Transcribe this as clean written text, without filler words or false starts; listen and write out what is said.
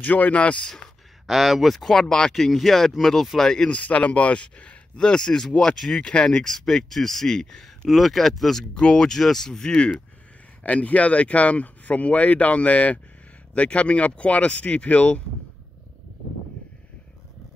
Join us with quad biking here at Middelvlei in Stellenbosch. This is what you can expect to see. Look at this gorgeous view. And here they come from way down there. They're coming up quite a steep hill.